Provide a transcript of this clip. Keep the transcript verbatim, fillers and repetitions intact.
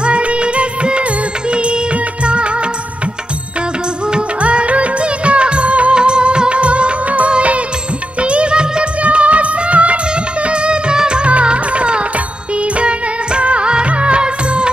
हरि रस पीवता कबहु अरुचि न होय। पीवत प्यासा नित नवा पीवनहारा।